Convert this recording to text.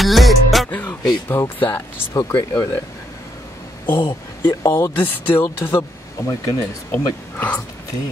Lit. Wait, poke that. Just poke right over there. Oh, it all distilled to the... Oh my goodness. Oh my, it's thick.